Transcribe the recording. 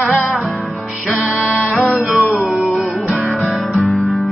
Shalom.